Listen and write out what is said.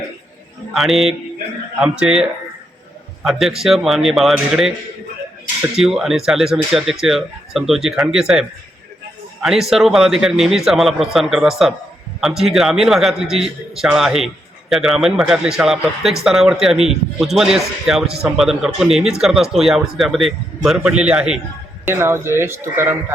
आणि आमचे अध्यक्ष माननीय बाळा भेगडे, सचिव आणि शालेय समितीचे अध्यक्ष संतोषजी खांडगे साहेब आणि सर्व पदाधिकारी नेहमीच आम्हाला प्रोत्साहन करत असतात. आमची ही ग्रामीण भागातली जी शाळा आहे, त्या ग्रामीण भागातली शाळा प्रत्येक स्तरावरती आम्ही उज्ज्वल यश यावर्षी संपादन करतो, नेहमीच करत असतो. यावर्षी त्यामध्ये भर पडलेली आहे. माझे नाव जयेश तुकाराम.